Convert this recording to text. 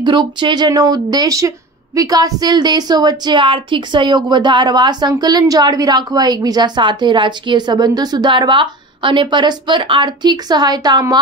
Group છે, જેનો ઉદ્દેશ વિકાસશીલ દેશો વચ્ચે આર્થિક સહયોગ વધારવા, સંકલન જાળવી રાખવા, એકબીજા સાથે રાજકીય સંબંધો સુધારવા અને પરસ્પર આર્થિક સહાયતામાં.